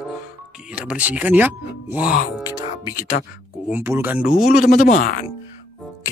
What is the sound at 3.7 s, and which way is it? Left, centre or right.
Speech, centre.